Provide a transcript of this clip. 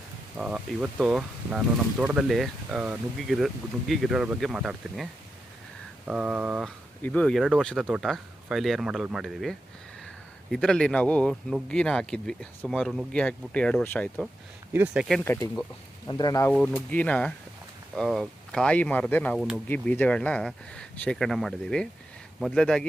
ಇವತ್ತು ನಾನು ನಮ್ಮ ತೋಟದಲ್ಲಿ ನುಗ್ಗಿ ಗಿಡಗಳ ಬಗ್ಗೆ ಮಾತಾಡ್ತೀನಿ. ಇದು 2 ವರ್ಷದ ತೋಟ, 5 ಲೇಯರ್ ಮಾಡಲ್ ಮಾಡಿದ್ದೀವಿ. ಇದರಲ್ಲಿ ನಾವು ನುಗ್ಗಿನ ಹಾಕಿದ್ವಿ. ಸುಮಾರು ನುಗ್ಗಿ ಹಾಕಿಬಿಟ್ಟು 2 ವರ್ಷ ಆಯಿತು. ಇದು ಸೆಕೆಂಡ್ ಕಟಿಂಗು. ಅಂದರೆ ನಾವು ನುಗ್ಗಿನ ಕಾಯಿ ಮಾರದೆ ನಾವು ನುಗ್ಗಿ ಬೀಜಗಳನ್ನ ಶೇಖರಣೆ ಮಾಡಿದ್ದೀವಿ. ಮೊದಲನೇದಾಗಿ.